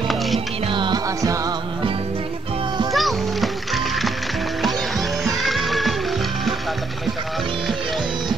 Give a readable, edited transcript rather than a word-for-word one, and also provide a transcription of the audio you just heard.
Inaasam. Go!